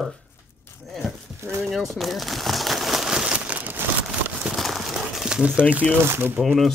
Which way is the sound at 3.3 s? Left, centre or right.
Right.